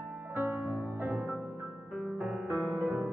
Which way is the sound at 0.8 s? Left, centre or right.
Right.